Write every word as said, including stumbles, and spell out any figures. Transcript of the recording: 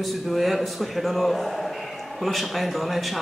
Isuduwayaal isku xidhan oo kula shaqeyn doona insha.